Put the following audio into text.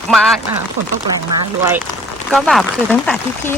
มากนะคะฝนตกแรงมากด้วย ก็แบบคือตั้งแต่ที่พี่